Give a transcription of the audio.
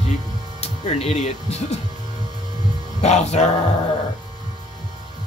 You're an idiot. Bowser!